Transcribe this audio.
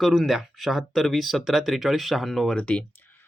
करून द्या 7620174396वरती.